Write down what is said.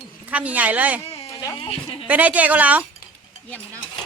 คำใหญ่ๆเลย เป็นไงเจ๊กับเรา เยี่ยมเนาะ